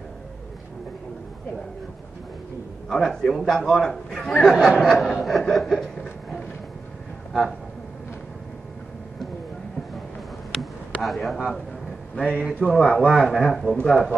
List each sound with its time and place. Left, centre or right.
2.9 s a man's voice: centre
5.0 s chuckle: centre
10.5 s a sound: centre
12.2 s a man's voice: centre
13.5 s chuckle: centre
13.8 s a man's voice: centre